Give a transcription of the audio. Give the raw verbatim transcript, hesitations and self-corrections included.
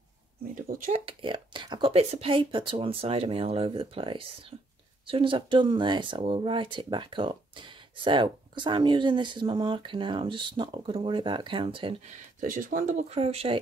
Let me double check. Yeah, I've got bits of paper to one side of me all over the place. As soon as I've done this, I will write it back up. So, because I'm using this as my marker now, I'm just not going to worry about counting. So it's just one double crochet.